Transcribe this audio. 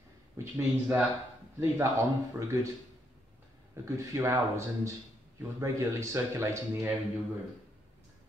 Which means that leave that on for a good few hours and you're regularly circulating the air in your room.